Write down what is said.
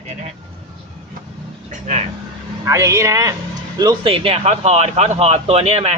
เดี๋ยวนะฮะ เอาอย่างนี้นะฮะลูกศิษย์เนี่ยเขาถอดตัวเนี้ยมา